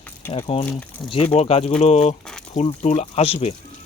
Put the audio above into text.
এখন যে গাছগুলো ফুল টুল আসবে।